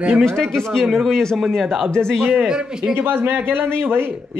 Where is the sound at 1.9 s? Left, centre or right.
Centre.